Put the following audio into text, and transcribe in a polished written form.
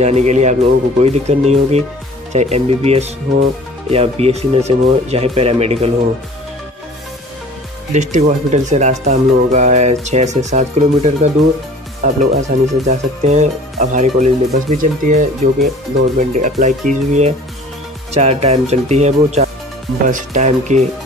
जाने के लिए आप लोगों को कोई दिक्कत नहीं होगी, चाहे MBBS हो या BSc nursing हो चाहे पैरामेडिकल हो। डिस्ट्रिक्ट हॉस्पिटल से रास्ता हम लोगों का है 6 से 7 किलोमीटर का दूर, आप लोग आसानी से जा सकते हैं। हमारे कॉलेज में बस भी चलती है जो कि गवर्नमेंट ने अप्लाई की हुई है, 4 टाइम चलती है वो, 4 बस टाइम की।